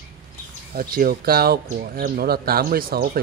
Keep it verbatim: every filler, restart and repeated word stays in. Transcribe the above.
À, chiều cao của em nó là tám mươi sáu phẩy.